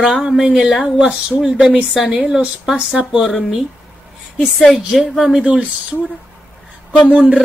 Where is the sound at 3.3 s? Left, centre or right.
Centre.